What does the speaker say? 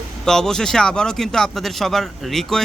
তো অবশেষে আবারও কিন্তু আপনাদের সবার রিকোয়েস্ট।